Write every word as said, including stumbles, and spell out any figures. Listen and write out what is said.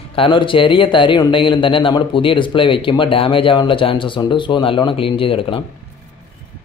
കാരണം ഒരു ചെറിയ തരി ഉണ്ടെങ്കിലും തന്നെ നമ്മൾ പുതിയ ഡിസ്പ്ലേ വെക്കുമ്പോൾ ഡാമേജ് ആവാനുള്ള ചാൻസസ് ഉണ്ട്. സോ നല്ലോണം ക്ലീൻ ചെയ്തെടുക്കണം.